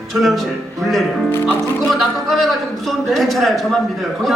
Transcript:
조명실 불 내려. 아, 불 끄면 나 깜깜해가지고 무서운데. 괜찮아요. 저만 믿어요. 거기.